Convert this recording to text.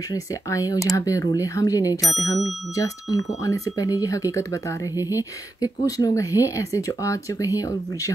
से आए और यहाँ पे रोले। हम ये नहीं चाहते, हम जस्ट उनको आने से पहले ये हकीकत बता रहे हैं कि कुछ लोग हैं ऐसे जो आ चुके हैं और।